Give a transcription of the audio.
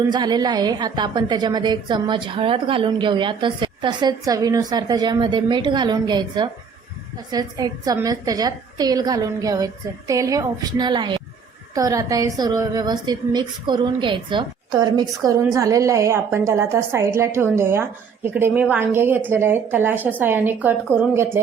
झालेलं आहे. आता आपण त्याच्यामध्ये एक चम्मच हळद घालून घेऊया. तसेच चवीनुसार त्याच्यामध्ये मीठ घालून घ्यायचं. तसेच एक चम्मच त्याच्यात तेल घालून घ्यायचं. तेल हे ऑप्शनल आहे. तर आता हे सर्व व्यवस्थित मिक्स करून घ्यायचं. तर मिक्स करून झालेलं आहे. आपण त्याला आता साईडला ठेवून देऊया. इकडे मी वांगे घेतलेले आहेत, त्याला अशा साह्याने कट करून घेतले.